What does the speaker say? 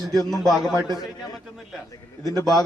ഒന്നും ഭാഗമായിട്ട് ഇതിന്റെ ഭാഗം.